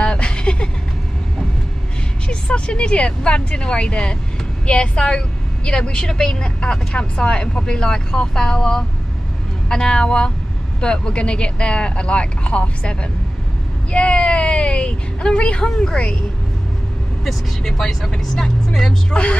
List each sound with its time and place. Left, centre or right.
0.0 s a sound: left
2.2 s speech: left
17.2 s speech: centre